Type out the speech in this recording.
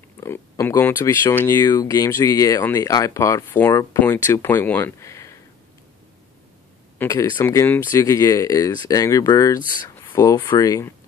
I'm going to be showing you games you can get on the iPod 4.2.1. Okay, some games you could get is Angry Birds, Flow Free,